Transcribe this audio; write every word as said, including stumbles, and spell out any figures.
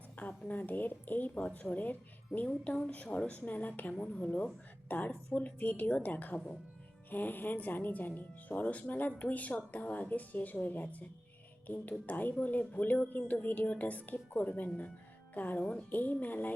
আপনাদের এই বছরের নিউ টাউন সরস মেলা কেমন হলো তার ফুল ভিডিও দেখাবো। হ্যাঁ হ্যাঁ জানি জানি, সরস মেলা দুই সপ্তাহ আগে শেষ হয়ে গেছে, কিন্তু তাই বলে ভুলেও কিন্তু ভিডিওটা স্কিপ করবেন না, কারণ এই মেলায়।